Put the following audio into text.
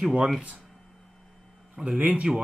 You want, the length you want.